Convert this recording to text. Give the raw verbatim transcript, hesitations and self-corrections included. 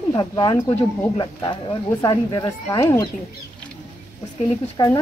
भगवान को जो भोग लगता है और वो सारी व्यवस्थाएं होती हैं, उसके लिए कुछ करना।